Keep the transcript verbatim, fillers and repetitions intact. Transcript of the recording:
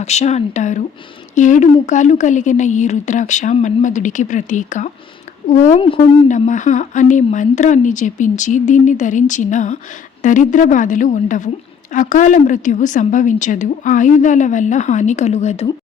అంటారు. ఏడు ముఖాలు కలిగిన ఈ రుద్రాక్ష మన్మధుడికి ప్రతీక. ఓం హుం నమః అనే మంత్రాన్ని జపించి దీన్ని ధరించిన దరిద్ర బాధలు ఉండవు. అకాల మృత్యువు సంభవించదు. ఆయుధాల వల్ల హాని కలుగదు.